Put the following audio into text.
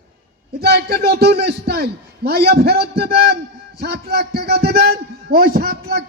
এটা একটা নতুন স্টাইল। মাইয়া ফেরত দেবেন, 7 লাখ টাকা দেবেন, ওই 7 লাখ।